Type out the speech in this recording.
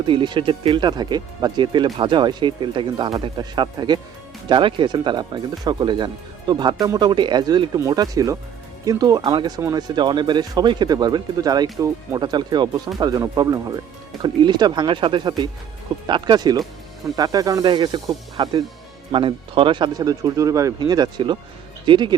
ইলিশের যে তেলটা থাকে বা যে তেলে ভাজা হয় সেই তেলটা কিন্তু আলাদা একটা স্বাদ থাকে, যারা খেয়েছেন তারা আপনারা কিন্তু সকলে জানেন। তো ভাতটা মোটামুটি অ্যাজ ওয়েল একটু মোটা ছিল, কিন্তু আমার কাছে মনে হয়েছে যে অনেকবারে সবাই খেতে পারবেন, কিন্তু যারা একটু মোটা চাল খেয়ে অভ্যস্ত নন তার জন্য প্রবলেম হবে। এখন ইলিশটা ভাঙার সাথে সাথেই খুব টাটকা ছিল, এখন টাটকার কারণে দেখা গেছে খুব হাতে মানে ধরার সাথে সাথে ঝুরঝুরিভাবে ভেঙে যাচ্ছিলো, যেটি।